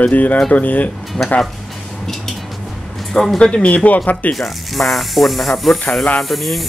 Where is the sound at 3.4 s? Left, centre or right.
Left.